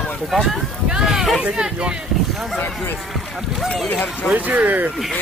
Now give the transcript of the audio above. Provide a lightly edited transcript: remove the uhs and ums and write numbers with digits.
The costume. Take it if you want. Where's your?